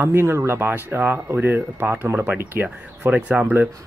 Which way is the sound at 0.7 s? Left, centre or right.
Right.